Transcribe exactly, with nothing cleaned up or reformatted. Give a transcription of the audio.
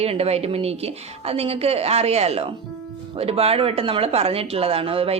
ഉണ്ട് വൈറ്റമിൻ ഇക്ക്. അത് നിങ്ങൾക്ക് അറിയാമല്ലോ, ഒരുപാട് വട്ടം നമ്മൾ പറഞ്ഞിട്ടുള്ളതാണ്.